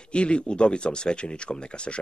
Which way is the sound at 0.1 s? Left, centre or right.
Left.